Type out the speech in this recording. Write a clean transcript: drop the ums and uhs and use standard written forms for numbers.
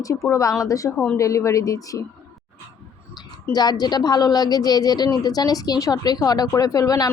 পুরো বাংলাদেশে home delivery দিচ্ছি। যার যেটা ভালো লাগে, যে যেটা নিতে চান স্ক্রিনশট রেখে অর্ডার করে ফেলবেন।